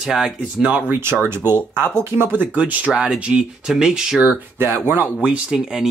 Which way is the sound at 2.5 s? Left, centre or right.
Right.